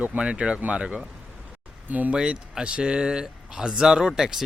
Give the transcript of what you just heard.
लोकमान्य टिळक मार्ग. मुंबईत असे हजारो टॅक्सी.